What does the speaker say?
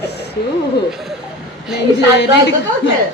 നെഞ്ചുവേദന.